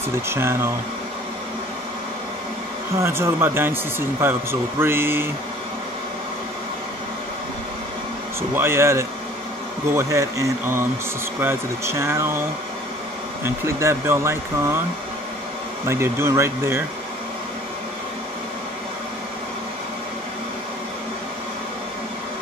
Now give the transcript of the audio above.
To the channel. I'm talking about Dynasty Season 5, Episode 3. So while you're at it, go ahead and subscribe to the channel and click that bell icon like they're doing right there.